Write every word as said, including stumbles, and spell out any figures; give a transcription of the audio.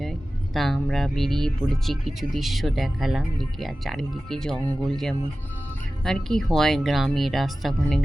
তা আমরা বেরিয়ে পড়েছি, কিছু দৃশ্য দেখালাম দেখি। আর চারিদিকে জঙ্গল যেমন আর কি হয় গ্রামে রাস্তাঘাটে।